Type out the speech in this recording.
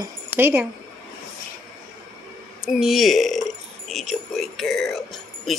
Lay down. Yes, you're a good girl.